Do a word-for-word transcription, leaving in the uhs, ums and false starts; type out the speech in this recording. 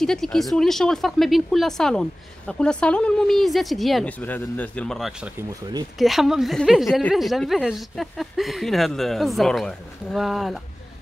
السيدات اللي كيسولوني شنو هو الفرق ما بين كل صالون، كل صالون والمميزات ديالو. بالنسبة لهذا الناس ديال مراكش راه كيموتوا عليه. كيحمم البهجة البهجة البهج. وكاين هذا الزرق. اللور واحد. voilà.